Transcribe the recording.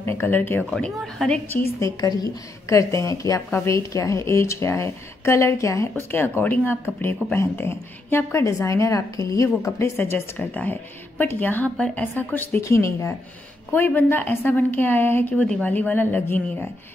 अपने कलर के अकॉर्डिंग और हर एक चीज़ देखकर ही करते हैं कि आपका वेट क्या है, एज क्या है, कलर क्या है, उसके अकॉर्डिंग आप कपड़े को पहनते हैं या आपका डिज़ाइनर आपके लिए वो कपड़े सजेस्ट करता है। बट यहाँ पर ऐसा कुछ दिख ही नहीं रहा है। कोई बंदा ऐसा बन के आया है कि वो दिवाली वाला लग ही नहीं रहा है।